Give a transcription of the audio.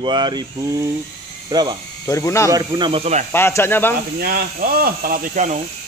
2000 berapa? 2006. 2006 Mas Soleh. Pajaknya, Bang? Pajaknya, oh, tanah 3 no.